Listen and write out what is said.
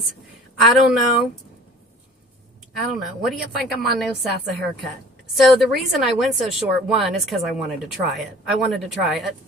I don't know. I don't know. What do you think of my new Sassa haircut? So the reason I went so short, one, is because I wanted to try it. I wanted to try it.